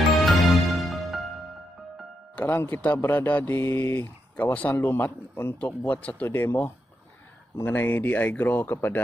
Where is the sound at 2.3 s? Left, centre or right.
Left.